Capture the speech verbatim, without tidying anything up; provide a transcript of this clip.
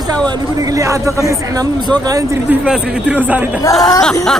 Waa lagu dhigay liicato, khamiis cimaamad soo qaadan jiray, diifaaska tiro saarida.